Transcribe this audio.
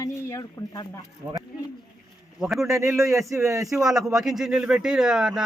అని ఏడుకుంటున్నా. ఒక గుండె నీళ్లు ఎస్సీ వాళ్ళకు వకించి నీళ్ళు పెట్టి.